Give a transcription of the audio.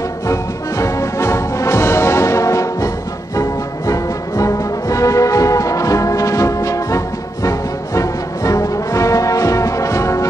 (no speech)